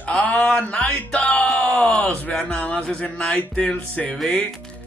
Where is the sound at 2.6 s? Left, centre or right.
Left.